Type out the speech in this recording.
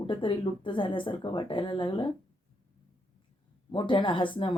कुठंतरी लुप्त झाल्यासारखं वाटायला लागलं. मोठ्यानं हसणं.